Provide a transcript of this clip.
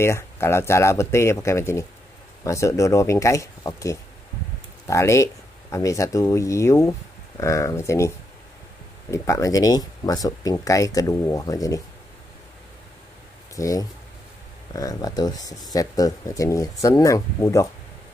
Lah. Kalau cara betul dia pakai macam ni. Masuk dua-dua bingkai, okey. Tarik, ambil satu U, ha, macam ni. Lipat macam ni, masuk bingkai kedua macam ni. Okey. Ha, lepas tu settle macam ni. Senang, mudah.